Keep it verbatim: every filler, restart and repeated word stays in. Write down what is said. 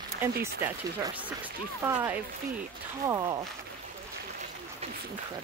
And these statues are sixty-five feet tall. It's incredible.